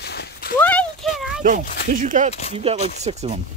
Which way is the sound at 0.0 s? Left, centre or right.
Left.